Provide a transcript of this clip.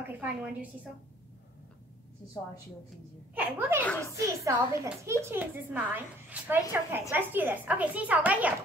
Okay, fine. You want to do Seesaw? Seesaw actually looks easier. Okay, we're going to do Seesaw because he changed his mind. But it's okay. Let's do this. Okay, Seesaw right here.